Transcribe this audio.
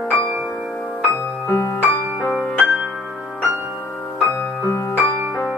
(no speech)